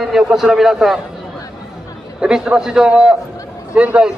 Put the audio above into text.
にお越しの皆さん、戎橋上は現在。